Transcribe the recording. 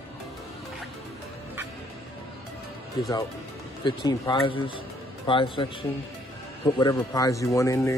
Gives out 15 prizes, prize section. Put whatever prize you want in there.